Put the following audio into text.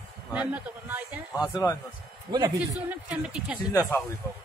Məmmədova Naidə. Hansı rayondansınız? Füzulinin Pitəməti kəndindən. Sizi də saxlayıblar.